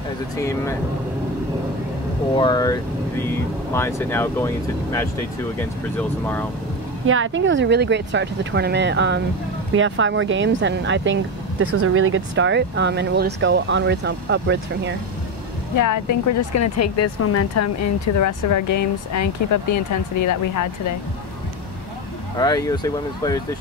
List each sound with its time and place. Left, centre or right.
0.4 s speech: centre
2.3 s speech: centre
5.6 s speech: centre
7.1 s speech: right
15.7 s speech: left
22.4 s speech: centre